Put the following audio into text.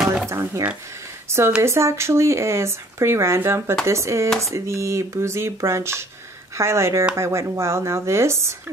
It's down here. So this actually is pretty random, but this is the Boozy Brunch highlighter by Wet n Wild. Now this